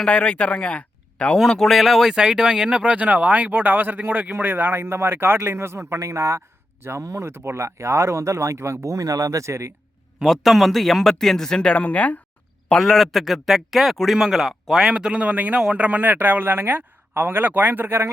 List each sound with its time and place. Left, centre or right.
0.0 s speech: centre
1.4 s a man's voice: centre; by 9.7 s right
10.2 s a man's voice: centre; by 12.1 s left
12.7 s a man's voice: centre
14.8 s speech: centre; by 18.1 s right